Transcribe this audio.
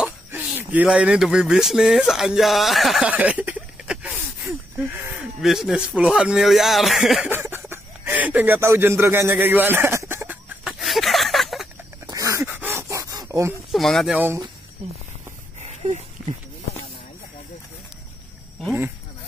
Gila, ini demi bisnis, anjay. Bisnis puluhan miliar. Yang nggak tahu jentrungannya kayak gimana. Om, semangatnya Om.